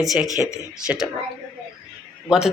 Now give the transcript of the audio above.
হয়েছে খেতে সেটা বল। গত।